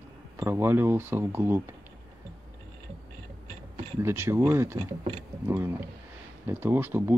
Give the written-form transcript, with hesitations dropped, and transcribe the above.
проваливался вглубь. Для чего это нужно? Для того, чтобы